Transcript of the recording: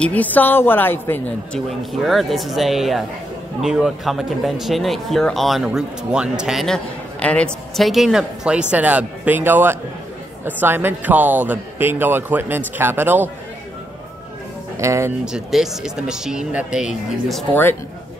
If you saw what I've been doing here, this is a new comic convention here on Route 110, and it's taking place at a bingo assignment called the Bingo Equipment Capital. And this is the machine that they use for it.